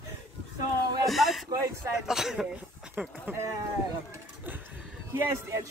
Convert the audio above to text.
So we're about to go inside the place. Here's the